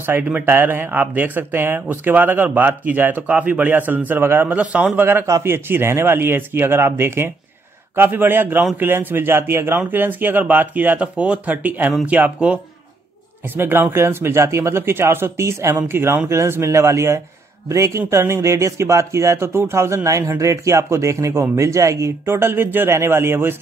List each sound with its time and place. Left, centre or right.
0.0 s speech: right
5.2 s speech: right; by 12.5 s centre
13.6 s speech: right